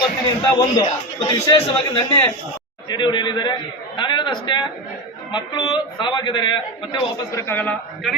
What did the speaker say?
ಅಂತ ಒಂದು ಮತ್ತು ವಿಶೇಷವಾಗಿ ನನ್ನೆ ಅವರು ಹೇಳಿದ್ದಾರೆ. ನಾನು ಹೇಳೋದಷ್ಟೇ, ಮಕ್ಕಳು ಸಾವಾಗಿದ್ದಾರೆ, ಮತ್ತೆ ವಾಪಸ್ ಬರೋಕ್ಕಾಗಲ್ಲ.